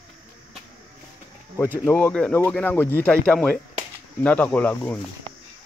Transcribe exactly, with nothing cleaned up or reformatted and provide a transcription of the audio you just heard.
Nobwogenda ng'ogiyitayitamu natakola gundi.